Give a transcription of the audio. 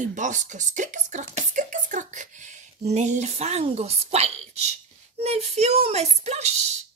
Nel bosco, scric scroc, scric scroc. Nel fango, squelch. Nel fiume, splash.